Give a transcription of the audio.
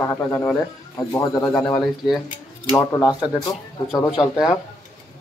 कहाँ तक जाने वाले हैं, आज बहुत ज़्यादा जाने वाले हैं, इसलिए ब्लॉग तो लास्ट तक देखो। तो चलो चलते हैं अब।